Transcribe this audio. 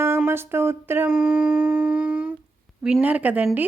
స్తోత్రం. విన్నారు కదండి.